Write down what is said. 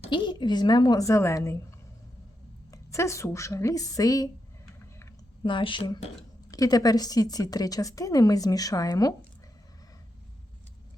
І візьмемо зелений. Це суша, ліси наші. І тепер всі ці три частини ми змішаємо.